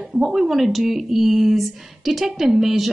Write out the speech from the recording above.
What we want to do is detect and measure.